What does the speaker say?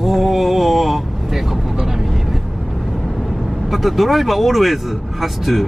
お。で、ここから右ね。 But the driver always has to.